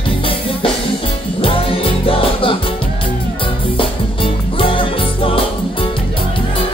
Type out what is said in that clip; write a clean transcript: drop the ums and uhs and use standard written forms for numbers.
Rain.